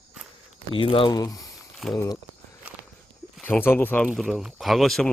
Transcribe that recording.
이 나무는 경상도 사람들은 과거 시험.